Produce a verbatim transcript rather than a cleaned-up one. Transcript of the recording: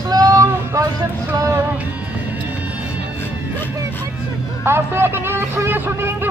Slow, nice and slow. I see I can hear the cheers from the English.